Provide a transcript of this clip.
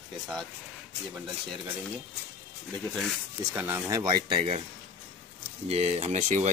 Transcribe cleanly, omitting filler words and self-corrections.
के साथ ये बंडल शेयर करेंगे। देखिए फ्रेंड्स, इसका नाम है वाइट टाइगर। ये हमने शिव।